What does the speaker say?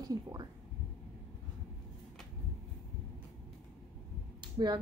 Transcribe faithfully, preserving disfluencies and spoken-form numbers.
Looking for. We are.